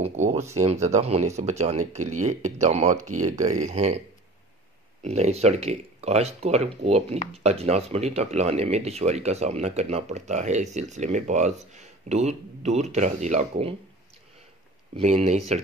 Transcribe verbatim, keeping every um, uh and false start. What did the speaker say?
को सेमज़दा होने से बचाने के लिए इकदाम किए गए हैं। नई सड़कें। काश्तकारों को अपनी अजनास मंडी तक लाने में दुश्वारी का सामना करना पड़ता है। इस सिलसिले में बाज़ दूर दूर दराज इलाकों में नई सड़कें।